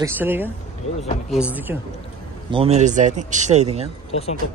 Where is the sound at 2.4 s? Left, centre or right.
Centre.